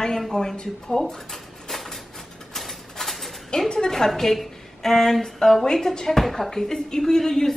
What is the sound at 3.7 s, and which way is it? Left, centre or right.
A woman's voice, centre.